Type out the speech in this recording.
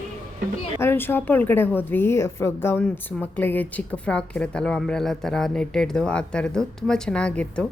ಅಲ್ಲೊಂದು ಶಾಪ್ ಒಳಗಡೆ ಹೋದ್ವಿ. ಗೌನ್ಸ್, ಮಕ್ಕಳಿಗೆ ಚಿಕ್ಕ ಫ್ರಾಕ್ ಇರುತ್ತಲ್ವ, ಅಂಬ್ರೆಲ್ಲ ಥರ ನೆಟ್ಟೆಡ್ದು, ಆ ಥರದ್ದು ತುಂಬ ಚೆನ್ನಾಗಿತ್ತು.